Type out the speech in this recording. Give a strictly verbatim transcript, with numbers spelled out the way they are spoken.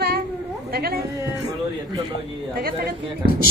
ತಗಳೆ. ಮಂಗಳೂರು ಎತ್ಕೊಂಡೋಗಿ. ತಗ ತಗ.